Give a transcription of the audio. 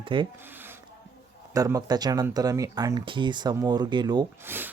इथे. तर मग त्याच्यानंतर आम्ही आणखी समोर गेलो.